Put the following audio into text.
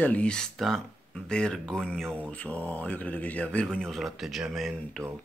Socialista vergognoso. Io credo che sia vergognoso l'atteggiamento.